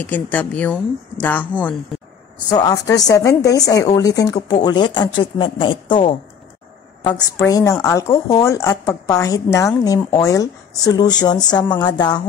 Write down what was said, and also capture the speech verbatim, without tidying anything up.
Kumikintab yung dahon. So after seven days ay ulitin ko po ulit ang treatment na ito. Pag-spray ng alcohol at pagpahid ng neem oil solution sa mga dahon.